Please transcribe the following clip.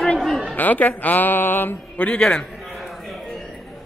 Okay. What are you getting?